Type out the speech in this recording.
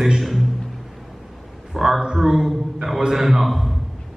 For our crew, that wasn't enough.